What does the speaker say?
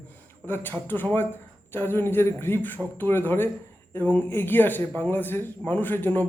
অর্থাৎ ছাত্র সমাজ তার জন্য নিজের গ্রিপ শক্ত করে ধরে এবং এগিয়ে আসে বাংলাদেশের মানুষের জন্য।